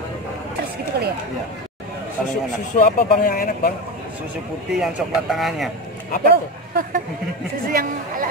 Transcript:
Terus gitu kali ya? Iya. Susu apa, Bang, yang enak, Bang? Susu putih yang coklat tengahnya. Apa tuh? Susu yang ala.